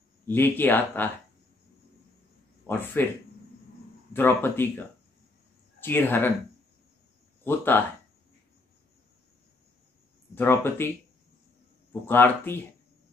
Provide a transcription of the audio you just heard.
लेके आता है और फिर द्रौपदी का चीरहरण होता है। द्रौपदी पुकारती है।